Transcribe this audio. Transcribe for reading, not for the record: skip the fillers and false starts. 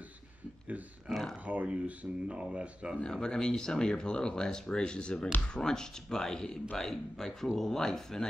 his alcohol use and all that stuff. No, but I mean, some of your political aspirations have been crunched by cruel life, and